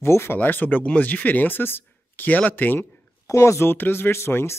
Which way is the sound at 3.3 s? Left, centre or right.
Left.